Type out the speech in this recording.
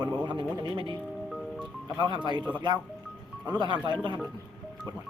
คนบอกว่าทำอย่างงู้นอย่างนี้ไม่ดี กะเพราห้ามใส่ถั่วฝักยาว อันนู้นก็ห้ามใส่อันนู้นก็ห้ามใส่ปวดหัว